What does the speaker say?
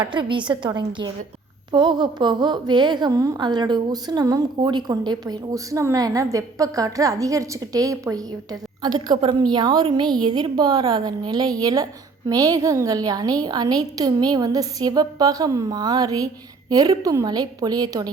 காற்று வீசத் தொடங்கியது. போக போக வேகமும் அதனுடைய உஷ்ணமும் கூடிக்கொண்டே போய், உஷ்ணம்னா என்ன, வெப்ப காற்று அதிகரிச்சுக்கிட்டே போய்விட்டது. அதுக்கப்புறம் யாருமே எதிர்பாராத நிலையில் மேகங்கள் அனைத்துமே வந்து சிவப்பாக மாறி நெருப்பு மழை பொழிய தொடங்கி.